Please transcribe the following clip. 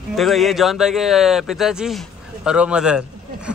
देखो ये जॉन भाई के पिताजी और वो मदर।